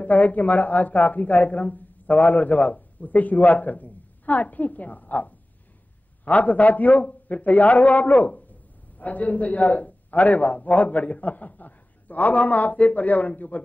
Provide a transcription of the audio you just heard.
लगता है कि हमारा आज का आखिरी कार्यक्रम सवाल और जवाब, उससे शुरुआत करते हैं। हाँ ठीक है। हाँ, आप। हाँ तो साथियों, फिर तैयार हो आप लोग? हाँ जी, हम तैयार हैं। अरे वाह, बहुत बढ़िया। तो अब हम आपसे पर्यावरण के ऊपर।